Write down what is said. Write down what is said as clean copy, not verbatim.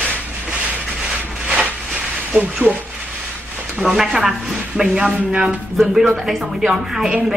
Ồ, chua. Và hôm nay chắc là mình dừng video tại đây xong mới đi đón hai em về.